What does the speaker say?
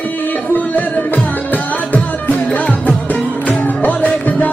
ফুলের মালা গাঁথিলাম আমি। ওরে।